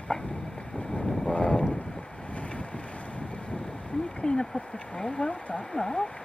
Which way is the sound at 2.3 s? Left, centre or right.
Left.